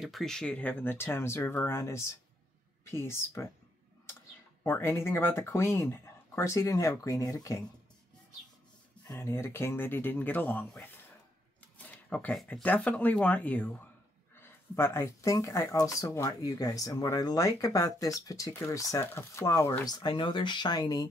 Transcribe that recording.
Appreciate having the Thames River on his piece, but or anything about the queen. Of course, he didn't have a queen, he had a king. And he had a king that he didn't get along with. Okay, I definitely want you, but I think I also want you guys. And what I like about this particular set of flowers, I know they're shiny.